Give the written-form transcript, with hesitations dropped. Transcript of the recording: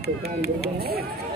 Tukan berbahaya.